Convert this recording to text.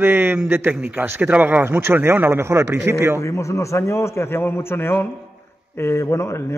De técnicas? ¿Qué trabajabas mucho el neón, a lo mejor al principio? Tuvimos unos años que hacíamos mucho neón. Bueno, el neón.